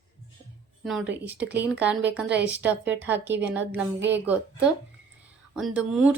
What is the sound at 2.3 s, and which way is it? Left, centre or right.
Speech, right.